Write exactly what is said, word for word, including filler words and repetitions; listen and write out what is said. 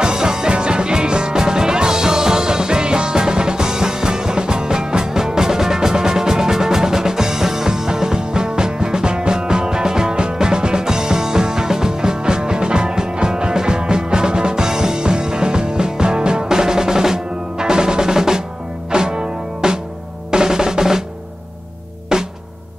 Of pigs and geese, the asshole of the beast.